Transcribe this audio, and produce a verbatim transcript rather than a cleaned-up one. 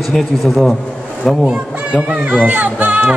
지낼 수 있어서 너무 영광인 것 같습니다. 고마워.